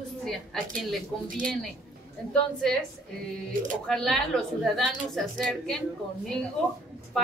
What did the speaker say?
A quien le conviene. Entonces, ojalá los ciudadanos se acerquen conmigo.